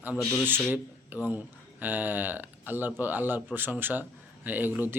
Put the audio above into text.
আমরা দুরূদ শরীফ এবং আল্লাহর প্রশংসা এগুলো।